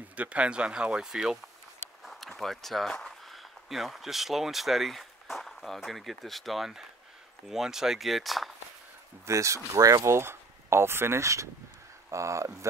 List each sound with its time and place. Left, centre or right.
0.1 s speech: centre
9.2 s speech: right
10.1 s speech: right